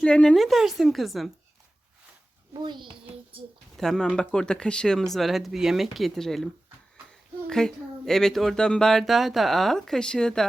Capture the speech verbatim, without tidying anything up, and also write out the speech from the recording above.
Ne dersin kızım? Bu yiyecek. Tamam, bak orada kaşığımız var. Hadi bir yemek yedirelim. Ka- evet oradan bardağı da al, kaşığı da.